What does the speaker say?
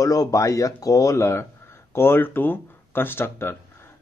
Followed by a call to constructor.